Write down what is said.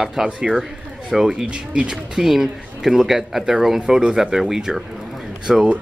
Laptops here, so each team can look at their own photos at their leisure. So.